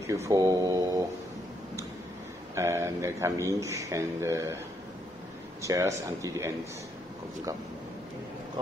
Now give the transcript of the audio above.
You for and coming and cheers until the end. ขอบคุณครับ。